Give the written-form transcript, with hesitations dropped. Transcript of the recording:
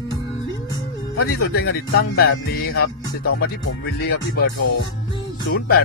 ถ้าที่สนใจงานติดตั้งแบบนี้ครับ ติดต่อมาที่ผมวิลลี่ครับที่เบอร์โทร 08